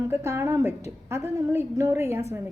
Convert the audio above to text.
നമുക്ക് കാണാൻ പറ്റും. അത് നമ്മൾ ഇഗ്നോർ ചെയ്യാൻ ശ്രമിക്കും.